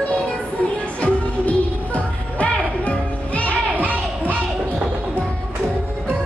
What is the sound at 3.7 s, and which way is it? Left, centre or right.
Music, right.